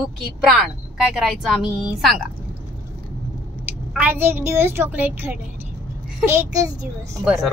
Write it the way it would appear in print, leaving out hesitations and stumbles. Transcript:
की प्राण. काय करायचं आम्ही सांगा. आज एक दिवस चॉकलेट खाणार आहे, एकच दिवस. बरं.